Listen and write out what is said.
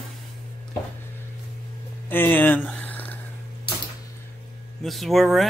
And this is where we're